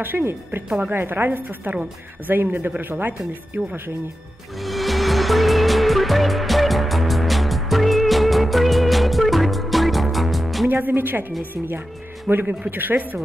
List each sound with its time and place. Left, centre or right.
0.9 s a woman's voice: right
4.6 s music: centre
10.7 s a woman's voice: right
12.4 s a woman's voice: right